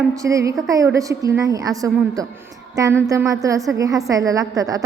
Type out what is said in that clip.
आमची देविका काय एवढं शिकली नाही असं म्हणतो. त्यानंतर मात्र सगळे हसायला लागतात. आता.